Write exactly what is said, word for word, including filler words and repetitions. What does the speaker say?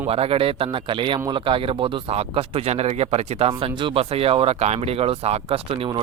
ಹೊರಗಡೆ ತನ್ನ ಕಲೆಯ ಮೂಲಕ ಆಗಿರಬಹುದು, ಸಾಕಷ್ಟು ಜನರಿಗೆ ಪರಿಚಿತ. ಸಂಜು ಬಸಯ್ಯ ಅವರ ಕಾಮಿಡಿಗಳು ಸಾಕಷ್ಟು ನೀವು.